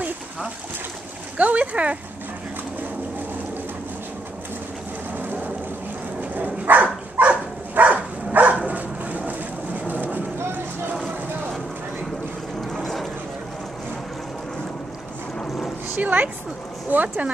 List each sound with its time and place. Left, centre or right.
1.4 s speech: right
5.1 s boat: right
6.3 s a sound: right
9.8 s vehicle: right
12.7 s vehicle: centre
16.0 s a sound: right